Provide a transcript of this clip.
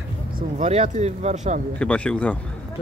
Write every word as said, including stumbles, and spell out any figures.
Są wariaty w Warszawie. Chyba się udało.